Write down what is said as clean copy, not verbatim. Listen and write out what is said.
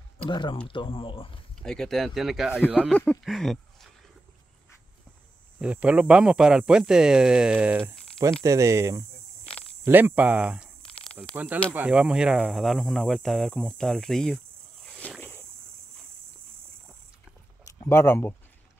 Va, Rambo, de todos modos. Hay que tiene que ayudarme. Y después los vamos para el puente de Lempa. El puente de Lempa. Y vamos a ir a darnos una vuelta a ver cómo está el río. Va, Rambo.